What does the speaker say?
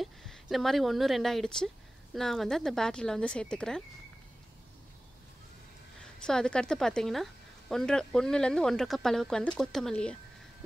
இந்த மாதிரி 1 2 ஆகிடுச்சு. நான் வந்து அந்த பேட்டரியில் வந்து சேர்த்துக்கிறேன். ஸோ அதுக்கடுத்து பார்த்தீங்கன்னா 1லேருந்து 1.5 கப் அளவுக்கு வந்து கொத்தமல்லியை.